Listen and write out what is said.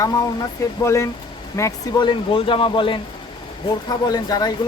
জামা ওড়না সেট বলেন, ম্যাক্সি বলেন, গোল জামা বলেন, বোরখা বলেন, যারা এগুলো।